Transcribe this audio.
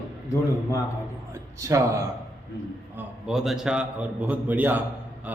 धूल महाकाली। अच्छा, बहुत अच्छा और बहुत बढ़िया।